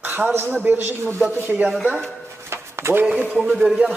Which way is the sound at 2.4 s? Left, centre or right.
Right.